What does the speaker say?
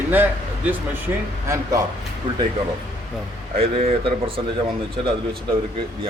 പിന്നെ this machine and car will take care of. അതായത് എത്ര പെർസെൻറ്റേജ് വന്നു വെച്ചാൽ അതിൽ വെച്ചിട്ട് അവർക്ക് ഇത്.